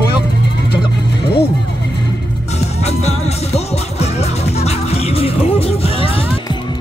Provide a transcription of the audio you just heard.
오.